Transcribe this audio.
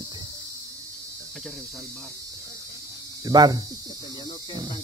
Hay que revisar el bar. El bar.